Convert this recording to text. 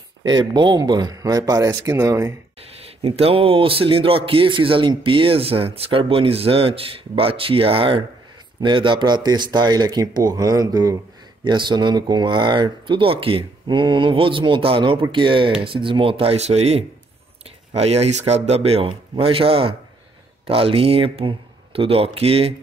É bomba? Mas parece que não, hein? Então o cilindro ok, fiz a limpeza, descarbonizante, bati ar, né? Dá para testar ele aqui empurrando e acionando com ar, tudo ok. Não vou desmontar não, porque se desmontar isso aí, aí é arriscado da BO. Mas já tá limpo, tudo ok.